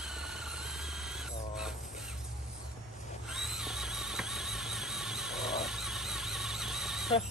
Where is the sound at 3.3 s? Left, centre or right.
Centre.